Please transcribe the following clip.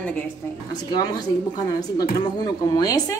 Que este. Así que vamos a seguir buscando a ver si encontramos uno como ese.